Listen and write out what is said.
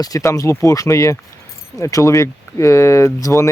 Там з Лопушної чоловік дзвонив.